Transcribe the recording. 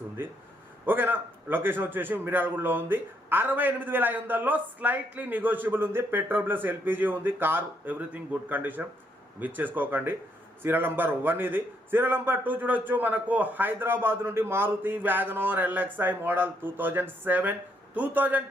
ఉంది, ఓకేనా? లొకేషన్ వచ్చేసి మిర్యాలగూడలో ఉంది. 68,500లో స్లైట్లీ నెగోషియబుల్ ఉంది. Petrol plus LPG ఉంది. Car everything good condition, miss చేసుకోకండి. సీరియల్ నెంబర్ 1 ఇది. సీరియల్ నెంబర్ 2 చూడొచ్చు. మనకు హైదరాబాద్ నుండి మారుతి వ్యాగనార్ LXI model 2007, 2000.